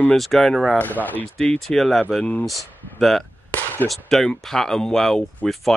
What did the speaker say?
Rumours going around about these DT11s that just don't pattern well with